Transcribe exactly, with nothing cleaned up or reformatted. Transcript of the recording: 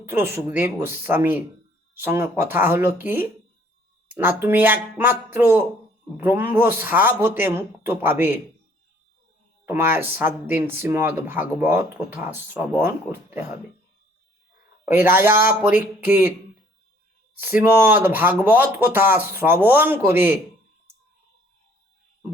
শুকদেব গোস্বামীর সঙ্গে কথা হলো কি না, তুমি একমাত্র ব্রহ্ম সাপ হতে মুক্ত পাবে, তোমায় সাত দিন শ্রীমদ্ ভাগবত কথা শ্রবণ করতে হবে। ওই রাজা পরীক্ষিত শ্রীমদ্ ভাগবত কথা শ্রবণ করে।